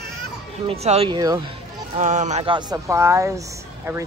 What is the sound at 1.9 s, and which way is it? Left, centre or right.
Speech, right.